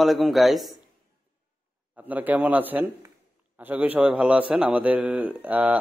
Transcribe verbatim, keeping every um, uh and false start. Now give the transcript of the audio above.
আলাইকুম গাইস, আপনারা কেমন আছেন? আশা করি সবাই ভালো আছেন। আমাদের।